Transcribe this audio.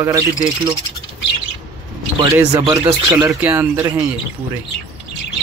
वगैरह भी देख लो, बड़े ज़बरदस्त कलर के अंदर हैं ये पूरे।